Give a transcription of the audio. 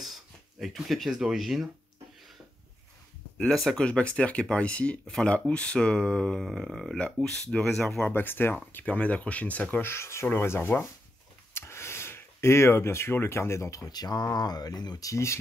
Avec toutes les pièces d'origine. La sacoche Baxter qui est par ici, enfin la housse de réservoir Baxter qui permet d'accrocher une sacoche sur le réservoir. Et bien sûr le carnet d'entretien, les notices,